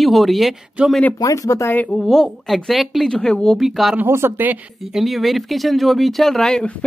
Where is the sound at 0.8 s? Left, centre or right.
Right.